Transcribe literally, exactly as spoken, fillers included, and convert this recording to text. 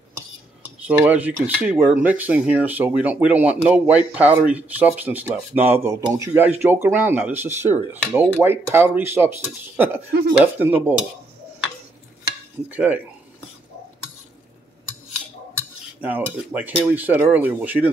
So as you can see, we're mixing here, so we don't we don't want no white powdery substance left. No, though, don't you guys joke around now. This is serious. No white powdery substance left in the bowl. Okay. Now, like Haley said earlier, well, she didn't.